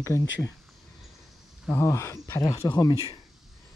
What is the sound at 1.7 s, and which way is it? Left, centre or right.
Speech, left.